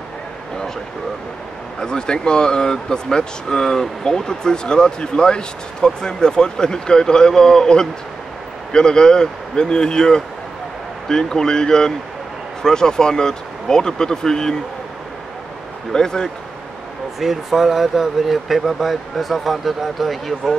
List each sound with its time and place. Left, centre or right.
1.8 s speech: centre
15.9 s speech: centre
17.2 s speech: centre